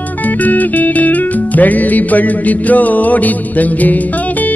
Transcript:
ಬೆಳ್ಳಿ ಬಳ್ದಿದ್ರೋಡಿದ್ದಂಗೆ.